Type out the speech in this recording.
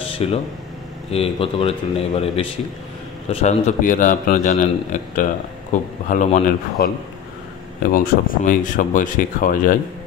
ছিল গতবারের তুলনায় এবারে বেশি। তো সাধারণত পেয়ারা আপনারা জানেন একটা খুব ভালো মানের ফল এবং সবসময় সব বয়সেই খাওয়া যায়।